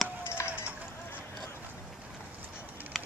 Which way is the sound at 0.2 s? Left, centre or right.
Left.